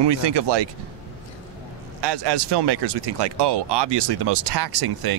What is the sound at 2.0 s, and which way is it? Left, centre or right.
Speech, right.